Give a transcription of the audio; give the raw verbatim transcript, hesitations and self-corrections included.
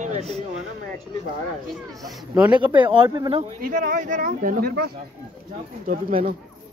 वैसे भी हुआ ना, मैं एक्चुअली बाहर आया। नोने कपड़े और भी पहनो। इधर आओ, इधर आओ मेरे पास। टोपी पहनो।